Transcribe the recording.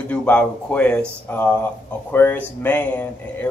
Do by request, Aquarius Man and.